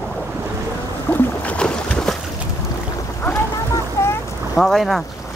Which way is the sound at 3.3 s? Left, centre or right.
Left.